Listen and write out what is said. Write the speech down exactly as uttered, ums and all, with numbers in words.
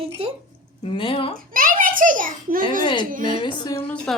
Ne o? Meyve suyu. Evet, meyve suyumuz da.